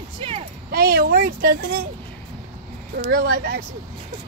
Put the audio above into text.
Hey, it works, doesn't it? For real life action.